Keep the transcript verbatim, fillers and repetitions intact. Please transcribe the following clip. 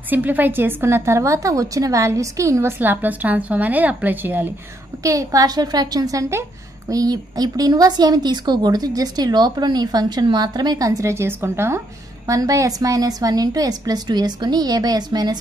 Simplify చేసుకున్న తర్వాత వచ్చిన వాల్యూస్కి inverse Laplace transform అనేది అప్లై చేయాలి. Okay, partial fractions అంటే ఈ ఇప్పుడు ఇన్వర్స్ ఏమి తీసుకోకూడదు, జస్ట్ ఈ లోపల ఈ ఫంక్షన్ మాత్రమే కన్సిడర్ చేసుకుంటాము. One by s minus one into s plus two వేసుకుని ఏ by yes minus.